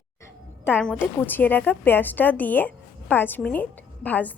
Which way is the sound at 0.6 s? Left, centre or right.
Centre.